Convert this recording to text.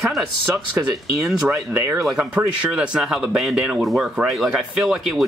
Kind of sucks because it ends right there. Like, I'm pretty sure that's not how the bandana would work, right? Like, I feel like it would